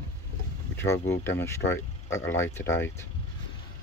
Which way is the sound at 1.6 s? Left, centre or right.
Left.